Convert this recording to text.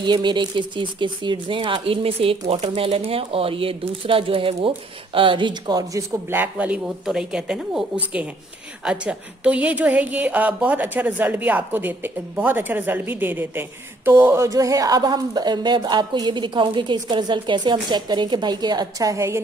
ये मेरे किस चीज़ के सीड्स हैं। हाँ, इनमें से एक वाटरमेलन है और ये दूसरा जो है वो रिज कॉर्ड, जिसको ब्लैक वाली वो तोरई कहते हैं ना, वो उसके हैं। अच्छा, तो ये जो है ये बहुत अच्छा रिजल्ट भी आपको देते, बहुत अच्छा रिजल्ट भी दे देते हैं। तो जो है अब मैं आपको ये भी दिखाऊंगी कि इसका रिजल्ट कैसे हम चेक करें कि भाई के अच्छा है या।